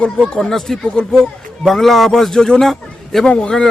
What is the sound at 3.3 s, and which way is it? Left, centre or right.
Speech, left.